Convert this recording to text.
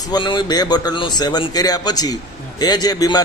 બે બોટલનું સેવન કર્યા પછી એ જે બીમાર.